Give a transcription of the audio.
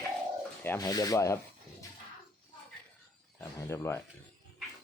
แถมให้เรียบร้อยครับ แถมให้เรียบร้อย